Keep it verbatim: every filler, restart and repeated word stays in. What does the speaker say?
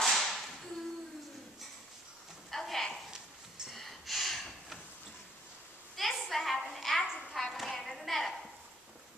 Okay. This is what happened after the part where they entered the meadow.